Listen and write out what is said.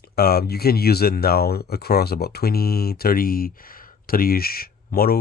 You can use it now across about 20, 30, 30-ish models.